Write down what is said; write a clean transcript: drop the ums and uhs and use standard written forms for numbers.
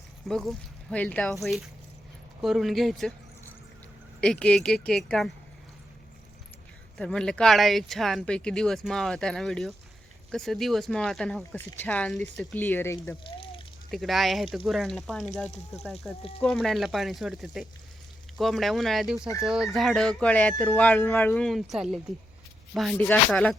बघू, होईल तेव्हा होईल, करून घ्यायचं एक एक एक एक काम. तर म्हणलं काढा एक छानपैकी दिवस मावळताना व्हिडिओ. कसं दिवस मावळताना कसं छान दिसतं, क्लिअर एकदम. तिकडं आई आहे तर गुरांना पाणी लावतात का काय करतात, कोंबड्यांना पाणी सोडतात ते. कोंबड्या उन्हाळ्या दिवसाचं झाडं कळ्या तर वाळून वाळून चालले ती. भांडी घासावं लागतं.